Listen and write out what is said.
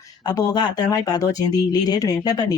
အပေါ်ကသံလိုက်ပါသောဂျင်သည်လေထဲတွင်လှည့်ပတ်နေ။